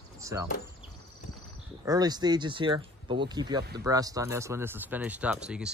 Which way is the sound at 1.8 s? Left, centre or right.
Centre.